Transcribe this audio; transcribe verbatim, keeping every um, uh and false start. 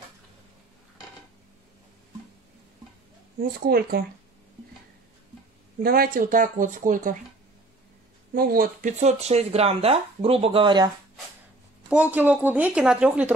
Ну сколько? Давайте вот так вот сколько. Ну вот, пятьсот шесть грамм, да, грубо говоря. Полкило клубники на трехлитровую.